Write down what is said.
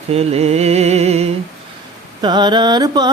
ফেলে তারার।